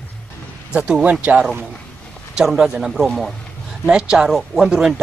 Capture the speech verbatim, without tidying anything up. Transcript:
Zatu wen charo mimi. Charo ndaze na mromo. Na charo wambirwe.